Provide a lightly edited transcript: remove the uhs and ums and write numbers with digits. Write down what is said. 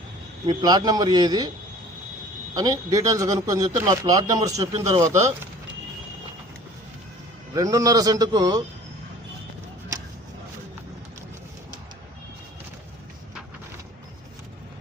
మీ plot number ఏది అని details కనుక్కొని చెప్తే నా ప్లాట్ నెంబర్స్ చెప్పిన తర్వాత 2.5 సెంటుకు.